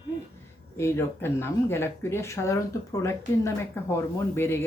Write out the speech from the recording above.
এই রোগটার নাম গ্যালাক্টোরিয়া। সাধারণত প্রোল্যাকটিন নামে একটা হরমোন বেড়ে।